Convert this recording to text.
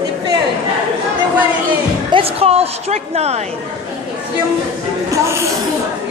It's called strychnine.